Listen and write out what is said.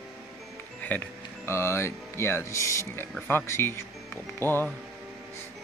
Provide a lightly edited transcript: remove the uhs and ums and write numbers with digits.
Head. Yeah, this Nightmare Foxy, blah, blah, blah.